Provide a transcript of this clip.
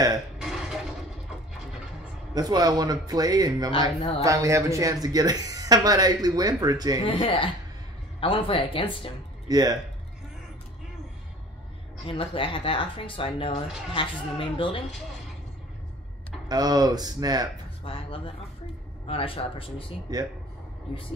That's why I want to play him. I might finally have a chance to get it. I might actually win for a change. Yeah. I want to play against him. Yeah. And luckily I have that offering, so I know the hatch is in the main building. Oh, snap. That's why I love that offering. Oh, and I shot that person, you see? Yep. You see?